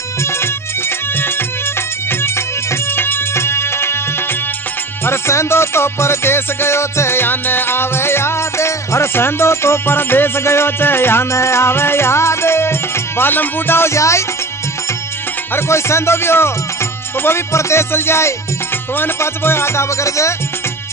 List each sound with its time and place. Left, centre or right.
0.2 s music: left
13.9 s music: left
15.5 s music: left